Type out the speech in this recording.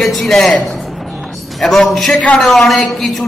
ছিলেন এবং সেখানে অনেক কিছু।